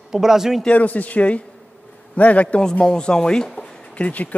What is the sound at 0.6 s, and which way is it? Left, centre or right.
Speech, left.